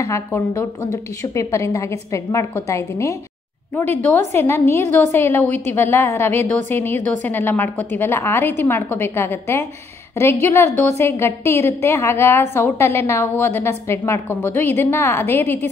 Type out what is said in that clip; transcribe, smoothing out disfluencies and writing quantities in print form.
ಹಾಕ್ಕೊಂಡು ಒಂದು ಟಿಶ್ಯೂ ಪೇಪರಿಂದ ಹಾಗೆ ಸ್ಪ್ರೆಡ್ ಮಾಡ್ಕೋತಾ ಇದ್ದೀನಿ. ನೋಡಿ, ದೋಸೆನ ನೀರು ದೋಸೆ ಎಲ್ಲ ಉಯ್ತೀವಲ್ಲ, ರವೆ ದೋಸೆ ನೀರು ದೋಸೆನೆಲ್ಲ ಮಾಡ್ಕೋತೀವಲ್ಲ, ಆ ರೀತಿ ಮಾಡ್ಕೋಬೇಕಾಗತ್ತೆ. ರೆಗ್ಯುಲರ್ ದೋಸೆ ಗಟ್ಟಿ ಇರುತ್ತೆ, ಆಗ ಸೌಟಲ್ಲೇ ನಾವು ಅದನ್ನು ಸ್ಪ್ರೆಡ್ ಮಾಡ್ಕೊಬೋದು. ಇದನ್ನು ಅದೇ ರೀತಿ.